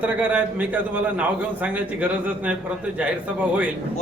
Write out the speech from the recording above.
पत्रकार आहेत, मी काय तुम्हाला नाव घेऊन सांगण्याची गरजच नाही, परंतु जाहीर सभा होईल.